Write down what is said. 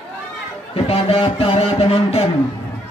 Kepada para penonton.